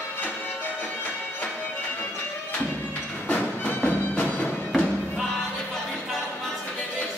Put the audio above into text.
(no speech)